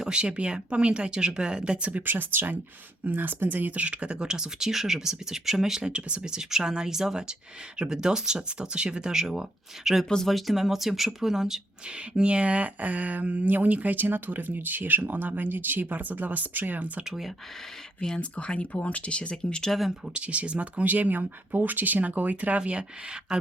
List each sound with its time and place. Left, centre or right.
0.0 s speech: centre
5.8 s speech: right
11.9 s speech: right
17.1 s speech: centre
18.1 s speech: left
20.1 s speech: right